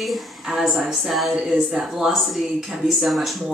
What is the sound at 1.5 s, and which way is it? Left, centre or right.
Speech, right.